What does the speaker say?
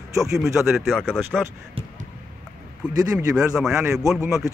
Çok iyi mücadele etti arkadaşlar. Dediğim gibi her zaman yani gol bulmak için.